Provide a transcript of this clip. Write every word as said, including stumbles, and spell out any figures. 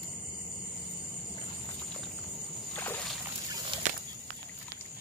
(no speech)